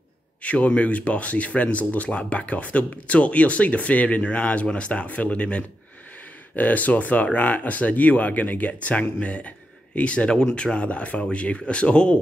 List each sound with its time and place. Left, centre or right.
0.4 s speech: left